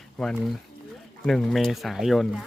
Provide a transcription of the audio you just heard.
วัน 1 เมษายน